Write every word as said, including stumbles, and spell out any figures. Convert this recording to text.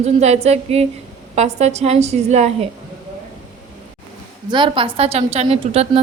समजून जायचं की पास्ता छान शिजला आहे. जर पास्ता चमच्याने तुटत.